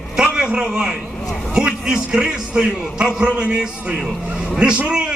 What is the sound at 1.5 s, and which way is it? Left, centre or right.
A man's voice, centre.